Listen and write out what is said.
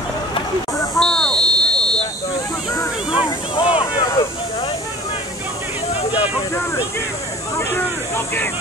Go get it! Go get it! Go get it!